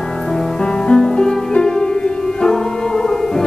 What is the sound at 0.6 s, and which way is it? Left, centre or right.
Music, centre.